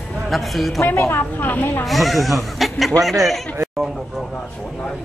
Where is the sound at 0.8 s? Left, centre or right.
Left.